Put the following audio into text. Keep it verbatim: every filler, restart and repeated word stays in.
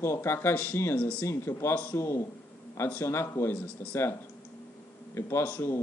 Colocar caixinhas assim que eu posso adicionar coisas, tá certo? Eu posso.